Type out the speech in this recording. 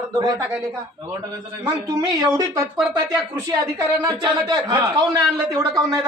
दबाव टाकायले का? दबाव टाकायचा काय? मग तुम्ही एवढी तत्परता त्या कृषी अधिकाऱ्यांना, त्यांना त्या खत काऊन नाही आणलं, तेवढं काऊन नाही?